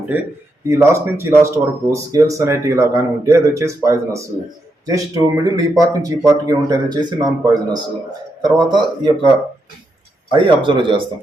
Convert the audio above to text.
అంటే ఈ లాస్ట్ నుంచి ఈ లాస్ట్ వరకు స్కేల్స్ అనేటివి ఇలా కానీ ఉంటే అది వచ్చేసి poisonous. Just middle ఈ పార్ట్ నుంచి ఈ పార్ట్కి ఉంటే అది వచ్చేసి నాన్ పాయిజనస్. తర్వాత ఈ యొక్క I observe చేస్తాం.